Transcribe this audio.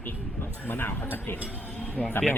มะนาวเขาจะเผ็ด เปรี้ยว